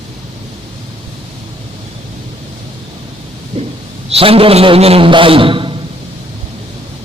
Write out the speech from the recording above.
സംഘടന എങ്ങനെ ഉണ്ടായി?